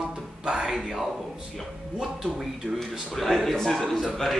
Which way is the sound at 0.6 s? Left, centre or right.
Centre.